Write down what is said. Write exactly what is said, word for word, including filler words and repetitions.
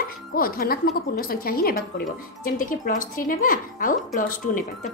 କେଉଁ ଧନାତ୍ମକ ପୂର୍ଣ୍ଣ ସଂଖ୍ୟା ହିଁ ନେବାକୁ ପଡ଼ିବ। ଯେମିତିକି ପ୍ଲସ୍ ଥ୍ରୀ ନେବା ଆଉ ପ୍ଲସ୍ ଟୁ ନେବା। ତ।